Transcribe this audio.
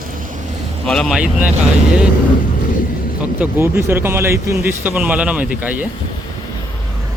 मला माहीत नाही काय आहे, फक्त गोबीसारखं मला इथून दिसतं, पण मला नाही माहिती काय आहे.